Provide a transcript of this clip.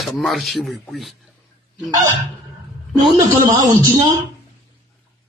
Ça marche beaucoup. Mais on ne falama on tiɲa.